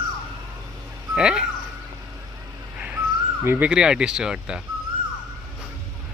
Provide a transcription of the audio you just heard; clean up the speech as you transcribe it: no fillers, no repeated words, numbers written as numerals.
हे mimicry artist वाटता.